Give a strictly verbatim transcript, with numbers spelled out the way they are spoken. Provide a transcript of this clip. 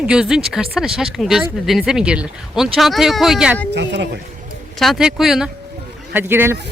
Gözlüğünü çıkarsana şaşkın, gözlükle denize mi girilir? Onu çantaya koy gel. Çantana koy. Çantaya koy onu. Hadi girelim.